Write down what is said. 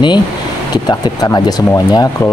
Ini kita aktifkan aja semuanya.